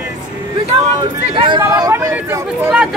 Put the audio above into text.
We don't want to see them in our community. We slap.